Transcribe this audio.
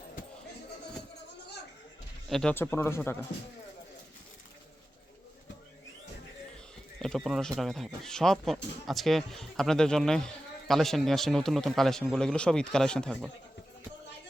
এটা হচ্ছে 1500 টাকা, এটা 1500 টাকা থাকবে। সব আজকে আপনাদের জন্য কালেকশন নিয়ে আসছি, নতুন নতুন কালেকশনগুলো, এগুলো সব ঈদ কালেকশন থাকবে।